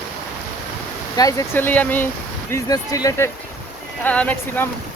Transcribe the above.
Guys, actually আমি business related maximum.